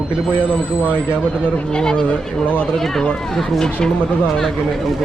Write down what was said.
ഊട്ടിയിൽ പോയാൽ നമുക്ക് വാങ്ങിക്കാൻ പറ്റുന്ന ഒരു ഇവിടെ മാത്രമേ കിട്ടുള്ളൂ. ഇത് ഫ്രൂട്ട്സുകളും മറ്റു സാധനങ്ങളൊക്കെയാണ് നമുക്ക്.